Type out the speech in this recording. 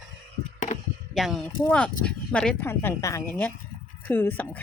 อย่างพวกเมล็ดพันธุ์ต่างๆ อย่างเงี้ย คือสำคัญ